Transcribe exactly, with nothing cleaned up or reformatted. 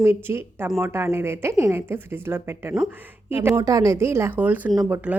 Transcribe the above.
మిర్చి, టమోటా అనేది అయితే నేనైతే ఫ్రిడ్జ్లో పెట్టాను. ఈ టమోటా అనేది ఇలా హోల్స్ ఉన్న బుట్టలో.